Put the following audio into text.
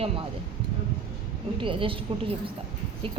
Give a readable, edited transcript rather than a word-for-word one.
అమ్మా, అది ఉట్టిగా జస్ట్ కుట్టు చూపిస్తా. ఇక్కడ.